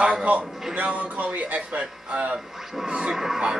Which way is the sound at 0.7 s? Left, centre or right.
Right.